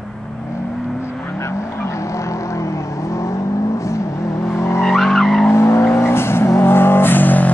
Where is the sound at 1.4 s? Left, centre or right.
Left.